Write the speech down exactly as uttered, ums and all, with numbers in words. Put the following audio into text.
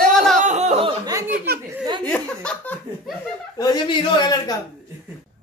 वाला। महंगी चीजें, महंगी चीजें। तो ये अमीर हो गया लड़का।